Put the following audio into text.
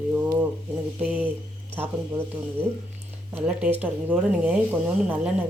ஐயோ, எனக்கு இப்போயே சாப்பிடணும் போல் தோணுது. நல்லா டேஸ்ட்டாக இருக்கும். இதோடு நீங்கள் கொஞ்சோண்டு நல்லெண்ணெய்.